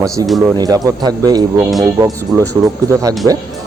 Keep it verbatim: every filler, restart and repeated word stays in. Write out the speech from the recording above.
মৌমাছিগুলো নিরাপদ থাকবে এবং মৌবক্সগুলো সুরক্ষিত থাকবে।